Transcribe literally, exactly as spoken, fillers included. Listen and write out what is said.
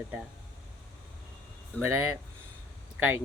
കേട്ടാ. ഇവിടെ കഴിഞ്ഞ.